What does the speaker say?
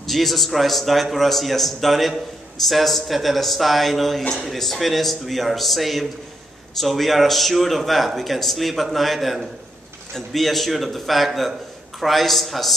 Jesus Christ died for us. He has done it. It says, tetelestai, you know, it is finished. We are saved. So we are assured of that. We can sleep at night and be assured of the fact that Christ has